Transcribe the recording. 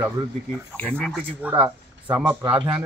అభివృద్ధికి రెండింటికి కూడా సమ ప్రాధాన్యత.